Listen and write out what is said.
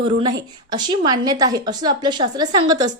भरू नये अशी मान्यता आहे, असं आपलं शास्त्र सांगत असतं.